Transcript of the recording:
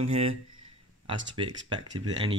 Here, as to be expected with any